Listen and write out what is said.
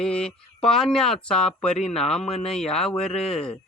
पाण्याचा परिणाम न यावर.